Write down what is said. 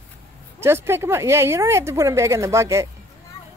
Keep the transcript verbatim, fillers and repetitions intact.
Just pick them up. Yeah, you don't have to put them back in the bucket.